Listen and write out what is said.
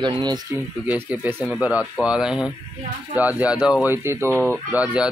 करनी है इसकी, क्योंकि इसके पैसे मेरे पास रात को आ गए हैं। रात ज़्यादा हो गई थी तो रात ज़्यादा।